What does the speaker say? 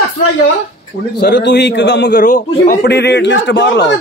Extra यार। Sir, तुसीं इक कम्म करो, अपनी रेट लिस्ट बाहर लाओ।